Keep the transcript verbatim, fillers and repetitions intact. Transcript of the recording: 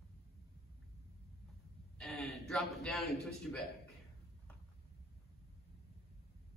And drop it down and twist your back.